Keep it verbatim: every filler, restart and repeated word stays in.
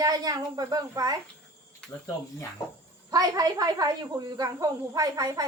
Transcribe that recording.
ยายย่างลงไปเบิ่งไป แล้วส้มอีหยัง ไพ่ไพ่ไพ่ไพ่อยู่ผู้อยู่กลางทงผู้ไพ่ไพ่ไพ่